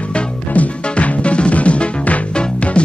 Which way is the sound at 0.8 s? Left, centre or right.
Left.